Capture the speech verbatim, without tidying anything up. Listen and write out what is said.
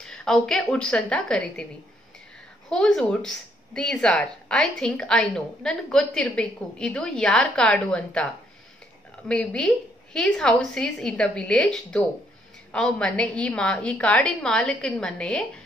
ಅವಕ್ಕೆ ವುಡ್ಸ್ ಅಂತ ಕರಿತೀವಿ. Whose woods these are? I think I know. ನನಗೆ ಗೊತ್ತಿರಬೇಕು ಇದು ಯಾರ ಕಾಡು ಅಂತ. Maybe his house is in the village though. ಅವ್ ಮನೆ, ಈ ಮಾ ಈ ಕಾಡಿನ ಮಾಲೀಕನ ಮನೆ.